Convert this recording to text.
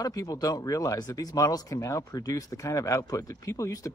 A lot of people don't realize that these models can now produce the kind of output that people used to